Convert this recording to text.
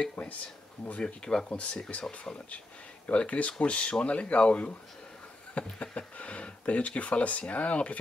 Frequência. Vamos ver o que que vai acontecer com esse alto-falante. E olha que ele excursiona legal, viu? Tem gente que fala assim, ah, um amplificador.